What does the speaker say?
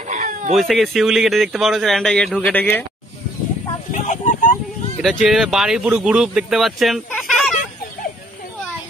বৈশাখী শিউলি গেটে দেখতে পাওয়া যাচ্ছে, গেট ঢুকে ঢেকে। এটা হচ্ছে বারুইপুর গ্রুপ দেখতে পাচ্ছেন।